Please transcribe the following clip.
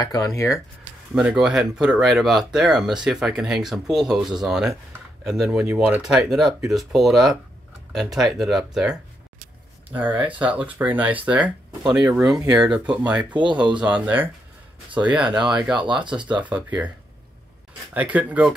Back on here. I'm going to go ahead and put it right about there. I'm going to see if I can hang some pool hoses on it. And then when you want to tighten it up, you just pull it up and tighten it up there. All right, so that looks very nice there. Plenty of room here to put my pool hose on there. So yeah, now I got lots of stuff up here. I couldn't go